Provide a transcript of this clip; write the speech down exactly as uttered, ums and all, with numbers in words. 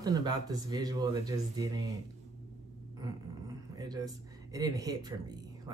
Something about this visual that just didn't, mm-mm, it just, it didn't hit for me.